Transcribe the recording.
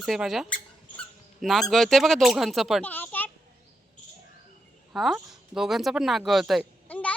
माझ्या नाक गळतंय बघा दोघांचं पण. हा, दोघांचं पण नाक गळतंय.